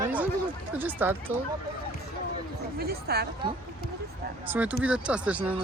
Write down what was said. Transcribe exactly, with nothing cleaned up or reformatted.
No i znowu będzie start, to Będzie start. No. To będzie start. W sumie tu widać czas też na